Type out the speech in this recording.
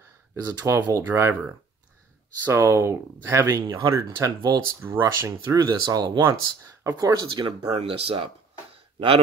is a 12 volt driver. So having 110 volts rushing through this all at once, of course it's going to burn this up. Not